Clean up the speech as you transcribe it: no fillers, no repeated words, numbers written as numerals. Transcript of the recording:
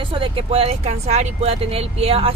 Eso de que pueda descansar y pueda tener el pie.